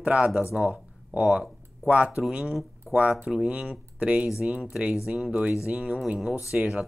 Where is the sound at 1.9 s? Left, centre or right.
Right.